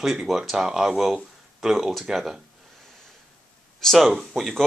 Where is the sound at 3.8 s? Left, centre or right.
Centre.